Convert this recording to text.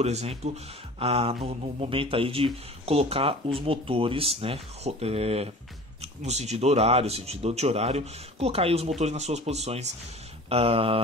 Exemplo, no momento aí de colocar os motores, né, no sentido horário, sentido anti-horário, colocar aí os motores nas suas posições.